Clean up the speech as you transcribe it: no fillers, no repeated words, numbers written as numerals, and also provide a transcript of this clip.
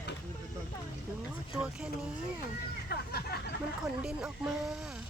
โอ้ตัวแค่นี้ มันขนดินออกมา